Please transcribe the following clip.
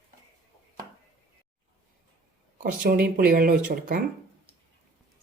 കുറച്ചുകൂടി പുളിവെള്ളം ഒഴിച്ചു കൊടുക്കാം.